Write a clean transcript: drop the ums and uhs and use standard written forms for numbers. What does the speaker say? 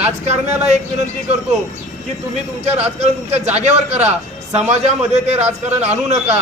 राजकारण्याला एक विनंती करतो की तुम्ही तुमच्या राजकारण तुमच्या जागेवर करा, समाजामध्ये ते राजकारण आणू नका.